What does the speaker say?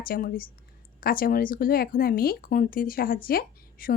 কাঁচামরিচগুলো এখন আমি খুন্তির সাহায্যে।